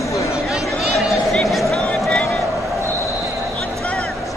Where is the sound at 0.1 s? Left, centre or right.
Left.